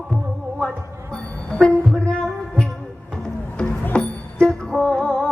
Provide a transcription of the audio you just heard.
บวช เป็นพระ จะขอ